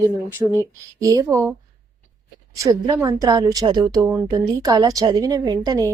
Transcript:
నుంచుని ఏవో క్షుద్ర మంత్రాలు చదువుతూ ఉంటుంది. ఇక అలా చదివిన వెంటనే.